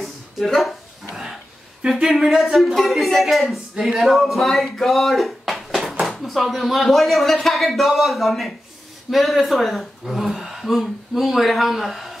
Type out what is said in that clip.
हेर त। 15 minutes and 30 seconds देखिँदैन। Oh my God. म सक्दिनँ, मलाई। मैले भन्दा ठ्याक्कै डबल झन्ने। मेरो त यस्तो भएछ, बुम बुम भएर खाउन।